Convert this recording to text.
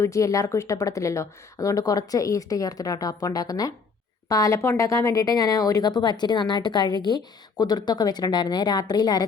രുചി എല്ലാവർക്കും ഇഷ്ടപ്പെടത്തില്ലല്ലോ. അതുകൊണ്ട് കുറച്ച് ഈസ്റ്റ് ചേർത്തിട്ടാട്ടോ അപ്പം ഉണ്ടാക്കുന്നത്. പാലപ്പം ഉണ്ടാക്കാൻ വേണ്ടിയിട്ട് ഞാൻ 1 കപ്പ് പച്ചരി നന്നായിട്ട് കഴുകി കുതിർത്തൊക്കെ വെച്ചിട്ടുണ്ടായിരുന്നേ. രാത്രിയിൽ.